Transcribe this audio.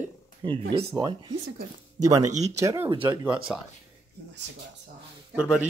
He's a good boy. He's a good. Do you want to eat, Cheddar, or would you like to go outside? He wants to go outside. What about